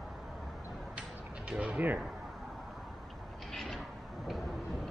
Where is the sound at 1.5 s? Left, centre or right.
Centre.